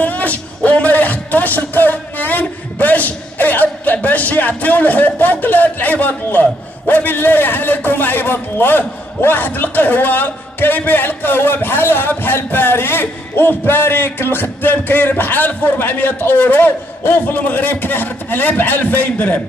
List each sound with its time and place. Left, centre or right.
0.0 s speech: left